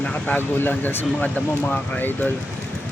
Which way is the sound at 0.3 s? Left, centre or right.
Left.